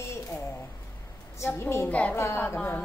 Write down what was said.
紙面膜啦咁樣。